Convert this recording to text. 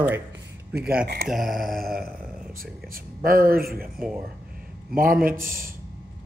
All right, we got, looks like we got some birds, we got more marmots.